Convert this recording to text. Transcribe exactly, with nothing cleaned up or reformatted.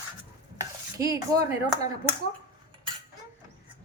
ઘી, ગોળ ને રોટલાનો ભૂકો.